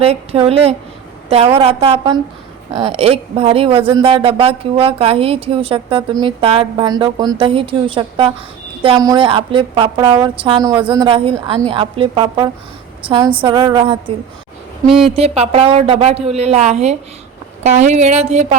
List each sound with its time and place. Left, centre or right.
0.0 s speech: right
15.1 s speech: right